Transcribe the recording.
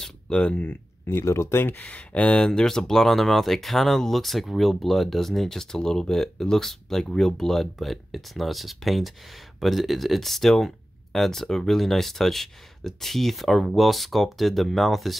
A neat little thing. And there's the blood on the mouth. It kind of looks like real blood, doesn't it? Just a little bit. It looks like real blood, but it's not. It's just paint. But it still adds a really nice touch. The teeth are well sculpted. The mouth is